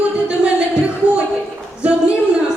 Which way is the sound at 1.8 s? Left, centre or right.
Centre.